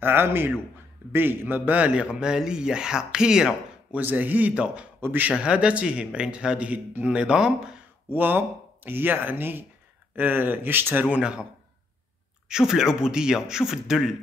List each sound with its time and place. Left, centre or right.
0.0 s speech: right
1.7 s speech: right
3.9 s speech: right
5.0 s speech: right
5.4 s speech: right
8.1 s speech: right
11.1 s speech: right
12.4 s speech: centre